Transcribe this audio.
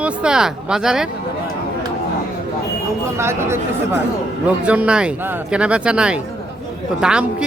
অবস্থা বাজারে? লোকজন নাই, কেনা বেচা নাই, তো দাম কি?